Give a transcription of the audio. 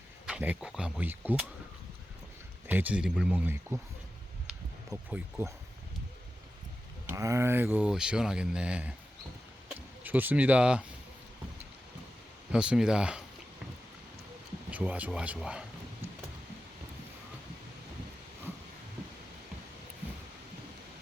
네코가 뭐 있고, 돼지들이 물 먹는 있고, 폭포 있고. 아이고, 시원하겠네. 좋습니다. 좋습니다. 좋아, 좋아, 좋아.